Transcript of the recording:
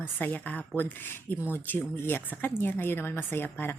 Masaya kahapon, emoji umiiyak sa kanya. Ngayon naman masaya para.